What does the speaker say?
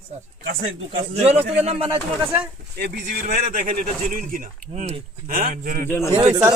কাছে একদম কাছে। জুয়েল ওস্তাদের নাম্বার নাই তোমার কাছে? এই বিজিবির ভাইরা দেখেন এটা জেনুইন কিনা। হ্যাঁ। স্যার।